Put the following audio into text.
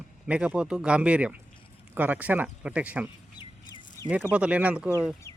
మేకపోతు గాంభీర్యం, ఒక రక్షణ, ప్రొటెక్షన్. మేకపోతు లేనందుకు.